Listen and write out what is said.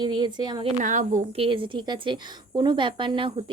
দিয়েছে আমাকে না বকে যে ঠিক আছে কোনো ব্যাপার না, হতে।